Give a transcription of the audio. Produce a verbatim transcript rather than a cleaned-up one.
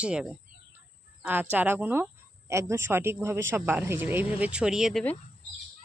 যাবে আর চারাগুলো একদম সঠিকভাবে সব বার হয়ে যাবে। এইভাবে ছড়িয়ে দেবে।